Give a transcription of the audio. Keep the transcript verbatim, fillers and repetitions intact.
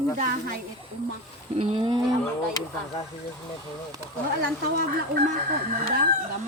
Dahay it uma. Mm. Oh, alang tawag na uma ko mo da.